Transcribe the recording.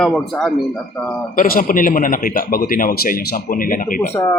Tawag sa amin at Pero saan po nila muna nakita bago tinawag sa inyo? Saan po nila nakita? dito po sa